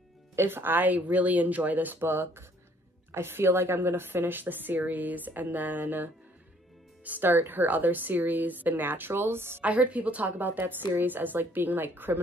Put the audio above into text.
If I really enjoy this book, I feel like I'm gonna finish the series and then start her other series, The Naturals. I heard people talk about that series as like being like criminal.